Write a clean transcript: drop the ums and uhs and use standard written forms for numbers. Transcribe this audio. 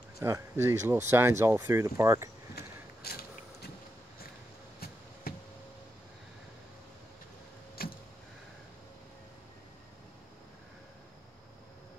There's these little signs all through the park.